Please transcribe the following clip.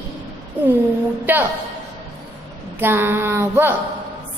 ऊँट, गाँव।